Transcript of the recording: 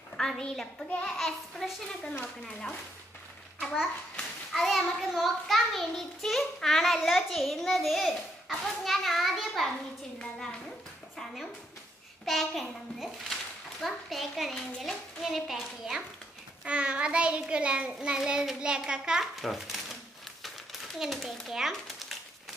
അറിയില്ല. അപ്പൊ എക്സ്പ്രഷനൊക്കെ നോക്കണല്ലോ. അപ്പോൾ അത് നമുക്ക് നോക്കാൻ വേണ്ടിയിട്ട് ആണല്ലോ ചെയ്യുന്നത്. അപ്പോൾ ഞാൻ ആദ്യം പറഞ്ഞിട്ടുള്ളതാണ് സാധനം പാക്ക് ചെയ്യണമെന്ന്. അപ്പം പാക്ക് ചെയ്യണമെങ്കിൽ ഇങ്ങനെ പാക്ക് ചെയ്യാം. അതായിരിക്കും നല്ലതിലേക്കൊക്കെ. ഇങ്ങനെ പാക്ക് ചെയ്യാം.